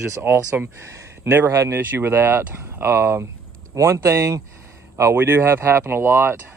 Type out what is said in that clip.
Just awesome. Never had an issue with that. One thing we do have happen a lot.